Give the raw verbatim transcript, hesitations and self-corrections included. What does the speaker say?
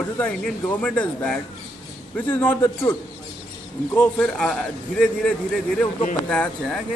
मौजूदा Indian government is bad, which is not the truth. उनको फिर धीरे धीरे धीरे धीरे उनको पता चला कि।